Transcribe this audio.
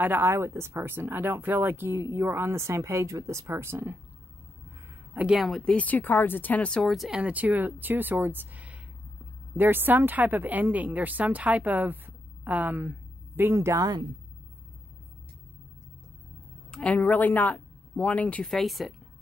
Eye to eye with this person. I don't feel like you're on the same page with this person. Again, with these two cards, the Ten of Swords and the Two of Swords, there's some type of ending. There's some type of being done and really not wanting to face it.